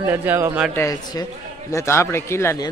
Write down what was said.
અંદર જવા માટે છે ને, તો આપણે કિલ્લાની.